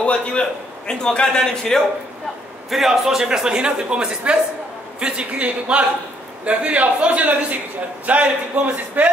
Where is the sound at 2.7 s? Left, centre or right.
Centre; by 9.1 s right.